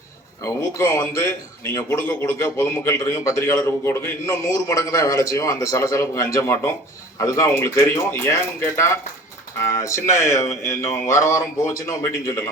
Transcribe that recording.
ஊக்கம் வந்து நீங்கள் கொடுக்க கொடுக்க பொதுமக்கள்கிட்டையும் பத்திரிகையாளர் ஊக்கம் கொடுக்க இன்னும் 100 மடங்கு தான் வேலை செய்வோம். அந்த சலசலப்புக்கு அஞ்ச மாட்டோம். அதுதான் உங்களுக்கு தெரியும். ஏன்னு கேட்டால் சின்ன இன்னும் வார வாரம் போவோம், சின்ன மீட்டிங் சொல்லிடலாம்.